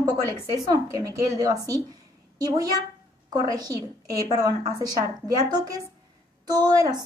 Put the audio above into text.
Un poco el exceso, que me quede el dedo así, y voy a corregir, perdón, a sellar de a toques toda la